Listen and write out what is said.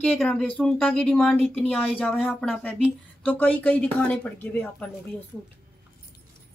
के करा बे, सूटां की डिमांड इतनी आई जावे है अपना पे भी, तो कई कई दिखाने पड़ गए बे अपन ने भी ये सूट।